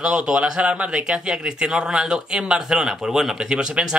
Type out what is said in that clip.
Todas las alarmas de qué hacía Cristiano Ronaldo en Barcelona. Pues bueno, al principio se pensaba